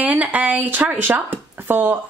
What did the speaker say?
In a charity shop for